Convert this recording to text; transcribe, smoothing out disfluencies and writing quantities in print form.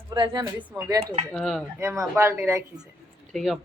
પૂરા છે ને 20માં બેઠું છે. એમાં પાર્ટી રાખી છે. ઠીક.